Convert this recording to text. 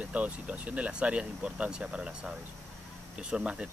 Estado de situación de las áreas de importancia para las aves, que son más de